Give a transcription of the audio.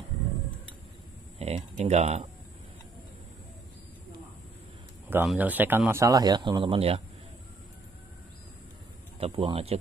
Ini nggak menyelesaikan masalah ya teman-teman ya. Kita buang aja.